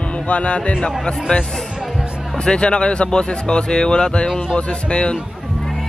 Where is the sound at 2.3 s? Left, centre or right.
Left.